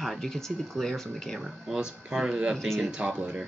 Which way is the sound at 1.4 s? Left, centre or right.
Centre.